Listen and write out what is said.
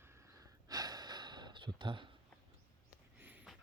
좋다.